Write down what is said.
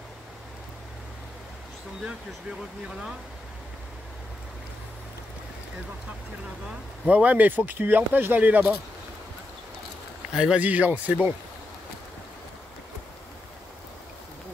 Je sens bien que je vais revenir là. Elle va repartir là-bas. Ouais, mais il faut que tu lui empêches d'aller là-bas. Allez, vas-y Jean, c'est bon.